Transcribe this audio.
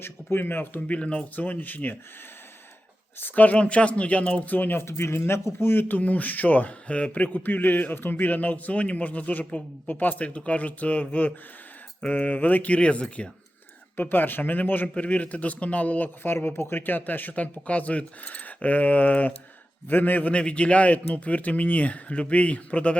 Чи купуємо ми автомобілі на аукціоні, чи ні. Скажу вам чесно, я на аукціоні автомобілі не купую, тому що при купівлі автомобіля на аукціоні можна дуже попасти, як то кажуть, в великі ризики. По-перше, ми не можемо перевірити досконало лакофарбове покриття, те, що там показують, вони відділяють, ну, повірте мені, будь-який продавець.